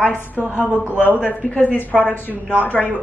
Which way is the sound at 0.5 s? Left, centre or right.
Right.